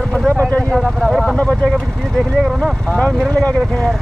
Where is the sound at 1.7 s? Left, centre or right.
Centre.